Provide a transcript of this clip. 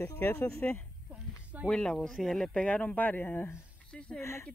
Es que eso sí. Uy, la bolsilla le pegaron varias. Sí, me.